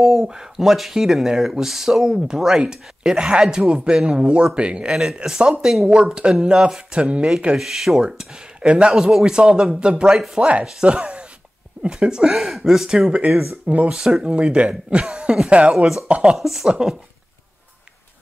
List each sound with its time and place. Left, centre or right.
0.0 s speech: centre
6.4 s speech: centre
12.4 s speech: centre
16.3 s speech: centre
16.6 s speech: centre